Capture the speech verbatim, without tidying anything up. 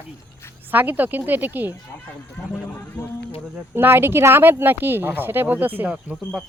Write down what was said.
সাগি তো, কিন্তু এটা কি না, এটা কি রামেদ নাকি সেটাই বলতেছি। নতুন বাচ্চা।